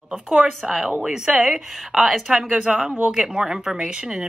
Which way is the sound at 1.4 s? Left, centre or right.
Centre.